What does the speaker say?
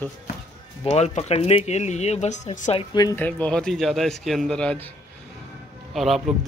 Ball पकड़ने के लिए बस एक्साइटमेंट है बहुत ही ज़्यादा इसके अंदर आज। और आप लोग।